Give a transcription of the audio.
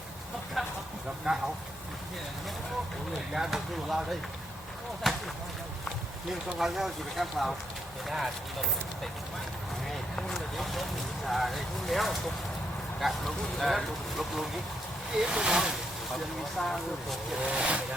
เรากะเอา กะบ่สู้เราได้ 1 2 3 4 สิไปกับเรา ไม่ได้ ที่เราใส่ถุงไม้ แล้วกะลง ลบลงอีก วีซ่า